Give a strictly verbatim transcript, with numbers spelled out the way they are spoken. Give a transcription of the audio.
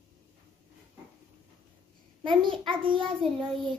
Mami, adi ya lo.